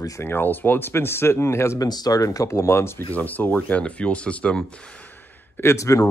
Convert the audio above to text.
Everything else. Well, it's been sitting, hasn't been started in a couple of months because I'm still working on the fuel system. It's been